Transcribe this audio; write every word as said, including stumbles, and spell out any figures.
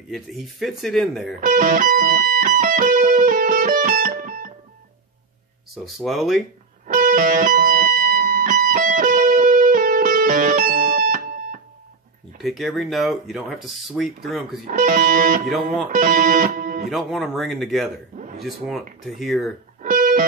It, he fits it in there. So slowly. You pick every note. You don't have to sweep through them because you, you don't want you don't want them ringing together. You just want to hear.